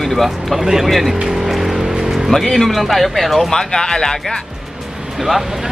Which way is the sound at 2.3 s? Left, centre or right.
Centre.